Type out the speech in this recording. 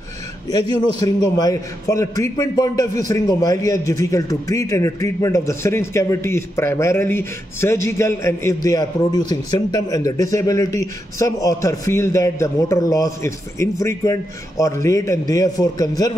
As you know, syringomyelia, for the treatment point of view, syringomyelia is difficult to treat, and the treatment of the syrinx cavity is primarily surgical, and if they are producing symptom and the disability, some author feel that the motor loss is infrequent or late and therefore conservative.